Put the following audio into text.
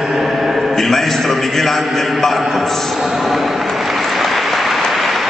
Il maestro Miguel Ángel Barcos.